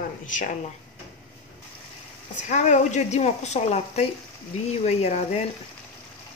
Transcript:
Insha Allah. Asxaabay, waa ujeediin, waa kusoo laabtay, biyihii way yaraadeen.